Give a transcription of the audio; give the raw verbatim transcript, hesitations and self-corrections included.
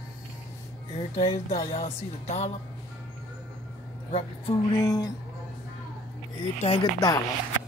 Everything's dollar. Y'all see the dollar? Wrap your food in. Everything a dollar.